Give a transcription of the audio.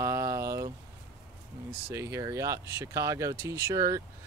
Let me see here. Yeah, Chicago t-shirt.